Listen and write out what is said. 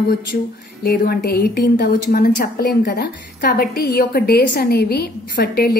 అవ్వచ్చు, లేదు అంటే 18th అవ్వచ్చు, మనం చెప్పలేం కదా. కాబట్టి ఈ యొక్క డేస్ అనేవి ఫర్టైల్.